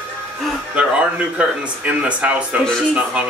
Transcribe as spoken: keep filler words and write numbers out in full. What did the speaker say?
There are new curtains in this house, though. They're just not hung.